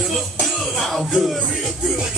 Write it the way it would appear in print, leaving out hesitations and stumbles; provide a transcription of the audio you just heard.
Look good. How good? Real good.